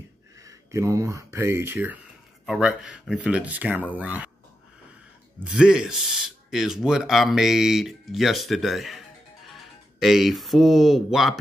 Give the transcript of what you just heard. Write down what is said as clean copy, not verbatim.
Get on my page here. All right, let me flip this camera around. This is what I made yesterday. A full